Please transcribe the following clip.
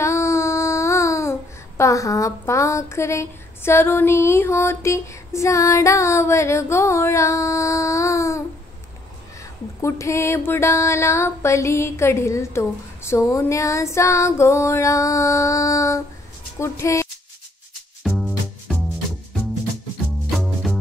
पहा पाखरे सरुनी होती झाडावर गोळा. कुठे बुडाला पलीकडील तो सोन्याचा गोळा. कुठे.